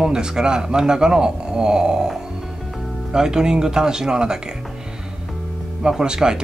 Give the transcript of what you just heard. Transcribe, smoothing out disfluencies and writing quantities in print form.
もんですから、真ん中のライトニング端子の穴だけ、これしか開いて